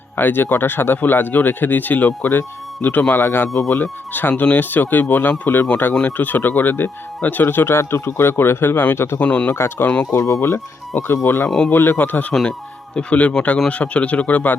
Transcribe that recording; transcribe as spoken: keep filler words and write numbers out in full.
আর এই যে কটা সাদা ফুল আজকেও রেখে দিয়েছি লোভ করে দুটো মালা গাঁথবো বলে। শান্তনু এসছে, ওকেই বললাম ফুলের মোটাগুলো একটু ছোটো করে দে, ছোটো ছোটো আর টুকটুক করে করে ফেলবে, আমি ততক্ষণ অন্য কাজকর্ম করবো বলে ওকে বললাম। ও বললে কথা শোনে। তো ফুলের মোটাগুলো সব ছোটো ছোটো করে বাদ।